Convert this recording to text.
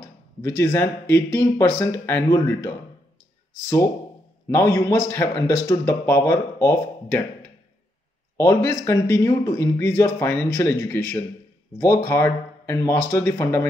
which is an 18% annual return. So now you must have understood the power of debt. Always continue to increase your financial education, work hard and master the fundamentals.